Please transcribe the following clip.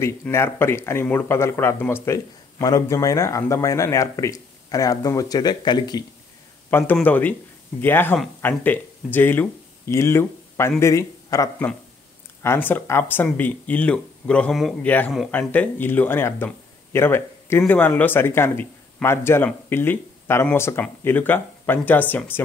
నేర్పరి అని మూడు పదాలు కూడా అర్థం వస్తాయి. మనోజ్ఞమైన, అందమైన, నేర్పరి అనే అర్థం వచ్చేదే కలికి. 19వది గేహం అంటే జైలు, ఇల్లు, పందిరి, రత్నం. Answer option B ఇల్లు. గృహము, గేహము అంటే ఇల్లు అని అర్థం. 20 క్రింది వానిలో సరికానిది. మార్జాలం పిల్లి, తరమూసకం ఎలుక, పంచాస్యం.